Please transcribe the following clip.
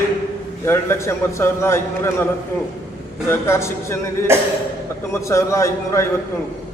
2,80,547. ಸಹಕಾರ ಶಿಕ್ಷಣ ನಿಧಿ 19,557.